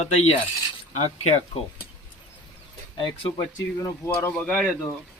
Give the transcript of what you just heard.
તૈયાર આખે આખો. આ 125 રૂપિયાનો ફુવારો બગાડ્યો તો.